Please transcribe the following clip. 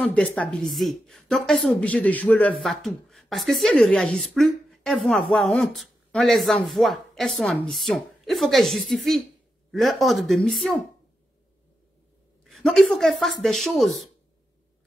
Déstabilisées. Donc, elles sont obligées de jouer leur va-tout. Parce que si elles ne réagissent plus, elles vont avoir honte. On les envoie. Elles sont en mission. Il faut qu'elles justifient leur ordre de mission. Donc, il faut qu'elles fassent des choses.